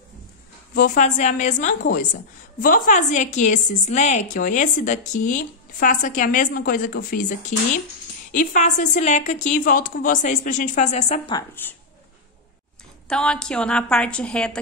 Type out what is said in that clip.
Vou fazer a mesma coisa. Vou fazer aqui esses leques, ó, esse daqui, faço aqui a mesma coisa que eu fiz aqui. E faço esse leque aqui e volto com vocês pra gente fazer essa parte. Então, aqui, ó, na parte reta.